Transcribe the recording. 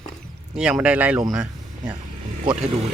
นี่ยังไม่ได้ไล่ลมนะ เนี่ยผมกดให้ดู